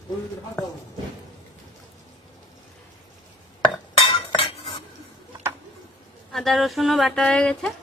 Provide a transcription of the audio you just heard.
আদা রসুনও বাটা হয়ে গেছে।